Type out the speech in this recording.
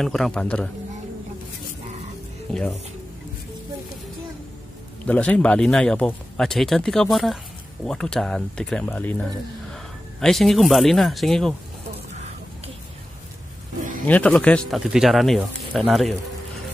Kurang banter. Ya. Delok sih Mbak Lina ya apa? Wajahnya cantik apa ora? Waduh, cantik rek Mbak Lina. Ayo sing iku Mbak Lina, sing iku. Ini tok lho guys, tak titi carane yo, kayak narik yo.